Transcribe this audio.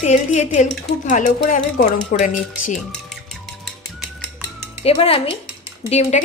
তেল দিয়ে তেল খুব ভালো করে আমি গরম করে নিচ্ছি। এবার আমি ডিমটাকে